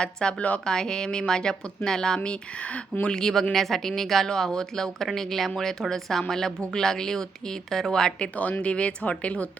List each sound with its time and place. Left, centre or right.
0.0 s speech: centre
8.4 s speech: left